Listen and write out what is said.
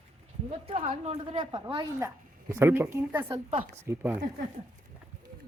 ಇವತ್ತು ಹಾಗೆ ನೋಡಿದ್ರೆ ಪರವಾಗಿಲ್ಲ. ಸ್ವಲ್ಪ. ದಿನಕ್ಕಿಂತ ಸ್ವಲ್ಪ. ಸ್ವಲ್ಪ.